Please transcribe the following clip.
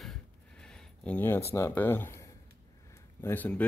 And yeah, it's not bad. Nice and big.